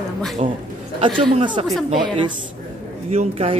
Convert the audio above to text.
Naman. Oh. At yung mga sakit mo Ubos ang pera. Is yung kahit